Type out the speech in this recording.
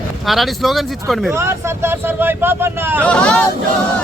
Ready, slogans ఇచ్చుకోండి మీరు. సర్దార్ సర్వాయి పాపన్న.